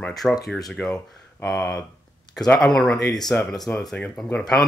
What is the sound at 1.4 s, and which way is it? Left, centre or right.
Speech, left.